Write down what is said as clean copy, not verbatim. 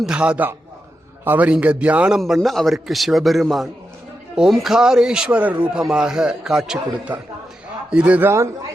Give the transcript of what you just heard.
தாதா அவர் இங்க தியானம் பண்ண அவருக்கு சிவபெருமான் ஓம்காரேஸ்வரர் ரூபமாக காட்சி கொடுத்தார். இதுதான்.